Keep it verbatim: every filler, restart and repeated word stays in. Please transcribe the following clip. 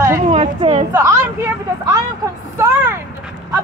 So I'm here because I am concerned.